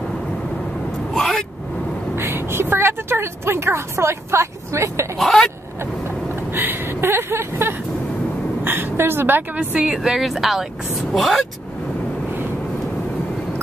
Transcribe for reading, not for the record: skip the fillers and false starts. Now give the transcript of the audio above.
What? He forgot to turn his blinker off for like 5 minutes. What? There's the back of his seat. There's Alex. What?